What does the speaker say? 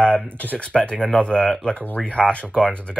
Just expecting another, like a rehash of Guardians of the